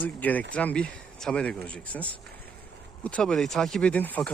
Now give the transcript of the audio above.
Gerektiren bir tabela göreceksiniz. Bu tabelayı takip edin fakat